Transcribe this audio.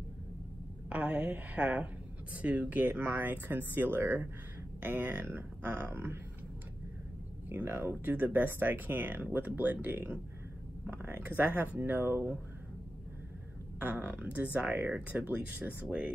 I have to get my concealer and, you know, do the best I can with blending my, because I have no desire to bleach this wig.